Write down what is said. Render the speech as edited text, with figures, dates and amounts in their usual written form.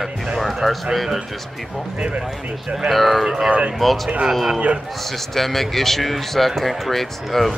People are incarcerated are just people. There are multiple systemic issues that can create